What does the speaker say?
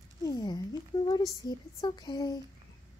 Yeah, you can go to sleep. It's okay.